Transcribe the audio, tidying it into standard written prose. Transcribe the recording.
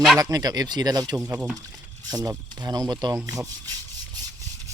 น่ารักให้กับ FC ได้รับชมครับผม สำหรับพาน้องบัวตองครับ